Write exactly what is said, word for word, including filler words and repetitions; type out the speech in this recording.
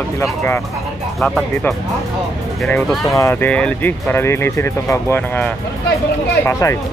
Sila maglatag dito. Pinayutos ng uh, D I L G para linisin itong kabuuan ng uh, Pasay.